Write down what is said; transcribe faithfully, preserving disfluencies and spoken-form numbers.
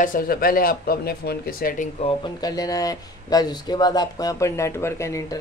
सबसे पहले आपको अपने फ़ोन के सेटिंग को ओपन कर लेना है। गाइस उसके बाद आपको यहाँ पर network and inter.